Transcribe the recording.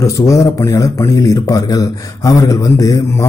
சுகாதார பணியாளர் பணியில் இருப்பார்கள். அவர்கள் வந்து.